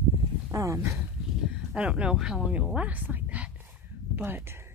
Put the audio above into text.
I don't know how long it'll last like that, but.